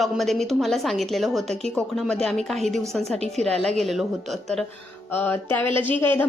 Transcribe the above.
ब्लॉगमध्ये मी तुम्हाला सांगितलेलं होतं की कोकणामध्ये आम्ही काही दिवसांसाठी फिरायला गेलेलो होतो. तर त्यावेळेला जी काही